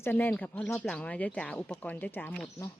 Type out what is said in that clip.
จะแน่นค่ะเพราะรอบหลังมายายจ๋าอุปกรณ์ยายจ๋าหมดเนาะ